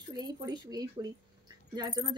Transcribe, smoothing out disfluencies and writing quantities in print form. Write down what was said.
শুয়েই পড়ি শুয়েই পড়ি, যার জন্য।